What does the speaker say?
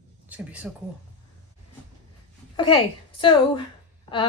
It's gonna be so cool. Okay, so.